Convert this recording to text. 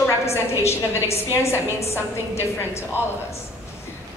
Representation of an experience that means something different to all of us.